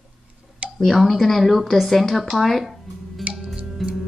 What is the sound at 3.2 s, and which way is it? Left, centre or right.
Music, centre.